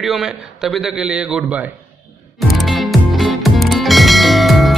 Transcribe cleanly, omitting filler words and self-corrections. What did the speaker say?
Video में, तभी तक के लिए गुड बाय।